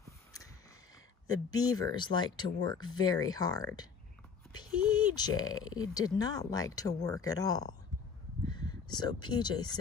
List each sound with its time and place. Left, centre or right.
1.3 s speech: centre